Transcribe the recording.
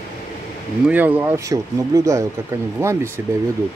Ну, я вообще вот наблюдаю, как они в ламбе себя ведут.